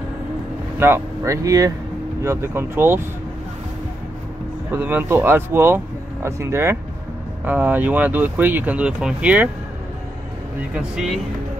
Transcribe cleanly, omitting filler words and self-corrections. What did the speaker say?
Now right here you have the controls for the vento as well as in there. You want to do it quick, you can do it from here. As you can see,